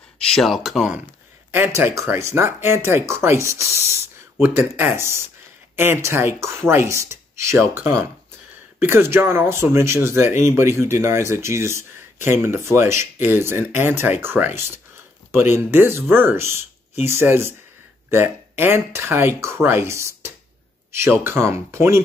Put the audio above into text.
shall come. Antichrist, not antichrists with an S. Antichrist shall come. Because John also mentions that anybody who denies that Jesus came in the flesh is an antichrist. But in this verse, he says that Antichrist shall come, pointing